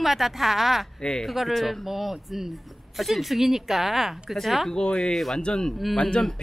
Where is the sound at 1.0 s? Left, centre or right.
Left.